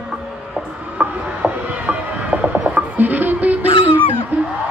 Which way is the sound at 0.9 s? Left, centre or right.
Right.